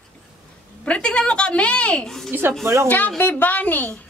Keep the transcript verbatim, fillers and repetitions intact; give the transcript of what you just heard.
Pre, tingnan mo kami! Isa pa lang. Chubby Bunny.